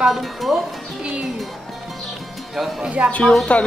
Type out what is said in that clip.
Um pouco e já Tirou o